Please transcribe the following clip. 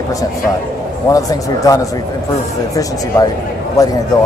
Front. One of the things we've done is we've improved the efficiency by letting it go.